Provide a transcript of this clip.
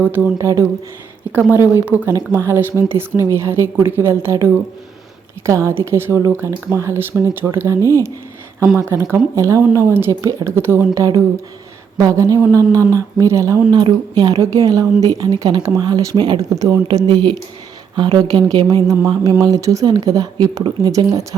అవుతూ ఉంటాడు. ఇక మరోవైపు కనక మహాలక్ష్మిని తీసుకుని విహారీ గుడికి వెళ్తాడు. ఇక ఆదికేశవులు కనక మహాలక్ష్మిని చూడగానే, అమ్మ కనకం ఎలా ఉన్నావు అని చెప్పి అడుగుతూ ఉంటాడు. బాగానే ఉన్నాను నాన్న, మీరు ఎలా ఉన్నారు, మీ ఆరోగ్యం ఎలా ఉంది అని కనక మహాలక్ష్మి అడుగుతూ ఉంటుంది. ఆరోగ్యానికి ఏమైందమ్మా, మిమ్మల్ని చూశాను కదా, ఇప్పుడు నిజంగా.